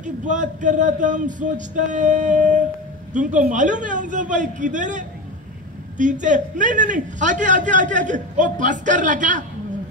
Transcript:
की बात कर रहा था, हम सोचता है तुमको मालूम है हमजा भाई किधर है? पीछे। नहीं नहीं नहीं, आगे आगे आगे आगे। ओ बस कर लगा।